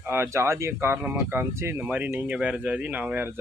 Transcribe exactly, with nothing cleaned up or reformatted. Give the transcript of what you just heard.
ஜாதியை காரணமாக காமிச்சு இந்த மாதிரி நீங்கள் வேறு ஜாதி, நான் வேறு ஜாதி.